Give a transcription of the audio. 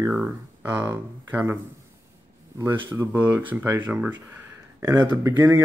Your kind of list of the books and page numbers. And at the beginning